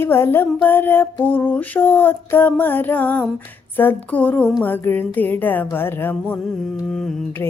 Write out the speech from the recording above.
வலம் வர புருஷோத்தமராம் சத்குரு மகிழ்ந்திட வரமொன்றே.